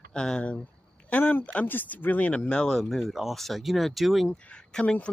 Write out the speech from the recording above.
And I'm just really in a mellow mood also, you know, coming from